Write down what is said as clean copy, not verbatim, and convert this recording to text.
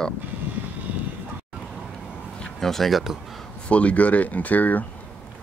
You know what I'm saying? Got the fully gutted interior.